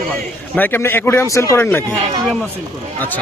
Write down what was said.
ভাই, কি আপনি অ্যাকোয়ারিয়াম সেল করেন নাকি? আমরা সেল করি। আচ্ছা।